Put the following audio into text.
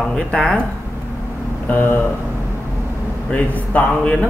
វាតើresistance វាហ្នឹង។